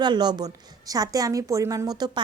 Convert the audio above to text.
লবণ, সাথে আমি পরিমাণ মতো।